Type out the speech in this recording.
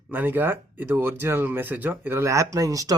ನಾನೀಗ ಇದು original message. ಇದರಲ್ಲಿ ಆ್ಯಪ್ನ ಇನ್ಸ್ಟಾಲ್.